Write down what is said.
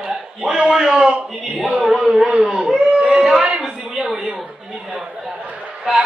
Woyo woyo. Woyo woyo woyo. Tewali buzibu, yewo yewo. Yimirira wano taata.